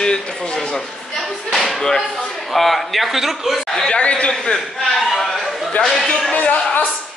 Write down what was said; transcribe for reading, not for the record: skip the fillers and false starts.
Телефон за Резан. Добре. Някой друг? Не бягайте от мен. Не бягайте от мен, аз.